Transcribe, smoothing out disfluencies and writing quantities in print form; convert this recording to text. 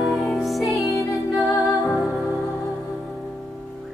I've seen enough.